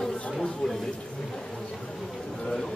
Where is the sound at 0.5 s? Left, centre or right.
Centre.